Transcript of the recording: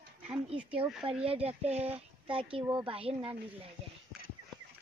हम इसके ऊपर ये रखते हैं ताकि वो बाहर ना निकला जाए।